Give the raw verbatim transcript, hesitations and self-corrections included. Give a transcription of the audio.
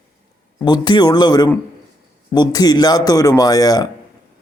ബുദ്ധിയുള്ളവരും ബുദ്ധിയില്ലാത്തവരുമായ.